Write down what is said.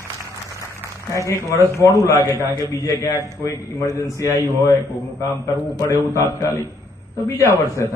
કારણ કે એક વર્ષ મોડું લાગે, કારણ કે બીજે ક્યાંક કોઈ ઇમરજન્સી આવી હોય, કોઈનું કામ કરવું પડે એવું તાત્કાલિક, તો બીજા વર્ષે થાય.